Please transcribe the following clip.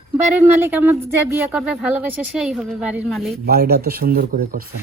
বাড়ির মালিক আমার যে বিয়ে করবে ভালোবেসে সেই হবে বাড়ির মালিক। বাড়িটা তো সুন্দর করে করছেন।